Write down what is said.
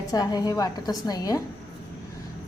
आहे हे वाटतच नाही आहे.